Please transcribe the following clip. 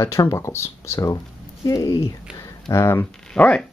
turnbuckles. So, yay. All right.